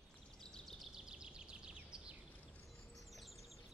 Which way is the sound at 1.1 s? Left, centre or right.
Centre.